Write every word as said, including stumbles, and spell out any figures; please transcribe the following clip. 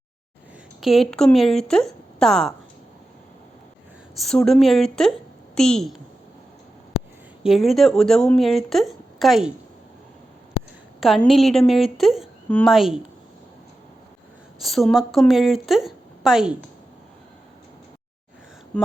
கேட்கும் எழுத்து தா. சுடும் எழுத்து தீ. எழுத உதவும் எழுத்து கை. கண்ணிலிடும் எழுத்து மை. சுமக்கும் எழுத்து பை.